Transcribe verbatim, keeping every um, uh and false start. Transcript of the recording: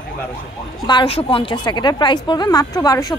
বারোশো পঞ্চাশ টাকা। এটার প্রাইস পড়বে মাত্র বারোশো।